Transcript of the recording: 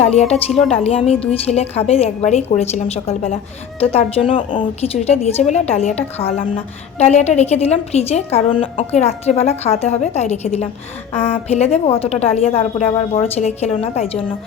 ডালিয়াটা ছিল, ডালিয়া আমি দুই ছেলে খাবে একবারেই করেছিলাম সকালবেলা, তো তার জন্য খিচুড়িটা দিয়েছে বলে ডালিয়াটা খাওয়ালাম না। ডালিয়াটা রেখে দিলাম ফ্রিজে, কারণ ওকে রাত্রেবেলা খাওয়াতে হবে, তাই রেখে দিলাম। ফেলে দেবো অতটা ডালিয়া, তারপরে আবার বড় ছেলে খেলো না, তাই জন্য।